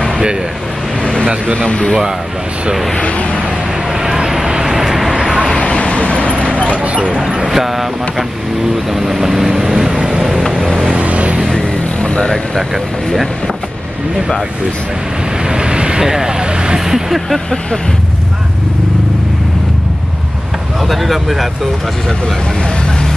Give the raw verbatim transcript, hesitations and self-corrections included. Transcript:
Iya ya. Nasgor enam dua bakso. Bakso. Kita makan dulu teman-teman. Jadi sementara kita akan dulu ya. Ini Pak Agus. Ya. Aku tadi udah ambil satu, kasih satu lagi.